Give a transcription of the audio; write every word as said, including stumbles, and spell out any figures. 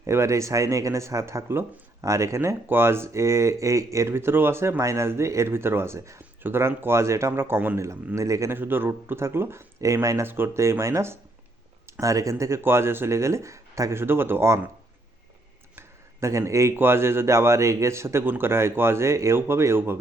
এবার এই সাইন এ এখানে থাকলো, আর এখানে কজ এ এই এর ভিতরেও আছে, মাইনাস দিয়ে এর ভিতরেও আছে। সুতরাং কজ এটা আমরা কমন নিলাম, নিলে এখানে শুধু রুট টু থাকলো, এই মাইনাস করতে এই মাইনাস, আর এখান থেকে কজ এ চলে গেলে থাকে শুধু কত? ওয়ান। দেখেন, এই কজ এ যদি আবার এর সাথে গুণ করা হয়, কজ এ এও পাবে, এও পাবে।